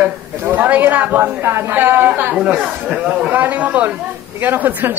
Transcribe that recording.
Mara yun ako. Bonus. Kani mo, Paul. Ikaw na ko.